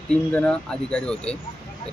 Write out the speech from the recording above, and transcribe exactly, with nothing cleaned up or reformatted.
तीन जण अधिकारी होते.